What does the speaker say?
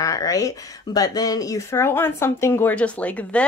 Right? But then you throw on something gorgeous like this.